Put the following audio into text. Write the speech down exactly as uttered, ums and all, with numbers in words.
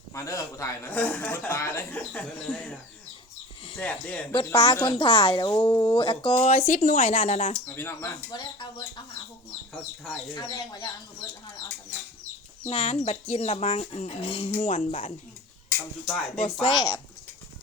มาเด้อกูถ่ายนะเบิดปลาเลย เบิดเลยนะ แซ่บเด้ เบิดปลาคนถ่ายแล้วโอ้ยอากอยสิบหน่วยน่ะน่ะนะ มาพี่น้องมา บ่ได้เอาเบิร์ดเอาหาหกหน่อย เขาสุดท้ายเลย เอาแดงกว่าอย่างอันบ่เบิร์ดแล้วเอาเอาสำนัก นานบัดกินละมังอืมอืมม่วนบาน คำสุดท้าย บ่แซ่บ